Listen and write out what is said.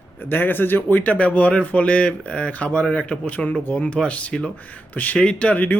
দেখা গেছে যে ওইটা ব্যবহারের ফলে খাবারের একটা প্রচণ্ড গন্ধ আসছিল, তো সেইটা রিডিউস।